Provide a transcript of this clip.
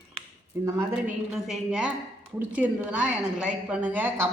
இந்த மாதிரி நீங்களும் செய்யுங்க. பிடிச்சிருந்ததுன்னா எனக்கு லைக் பண்ணுங்கள்.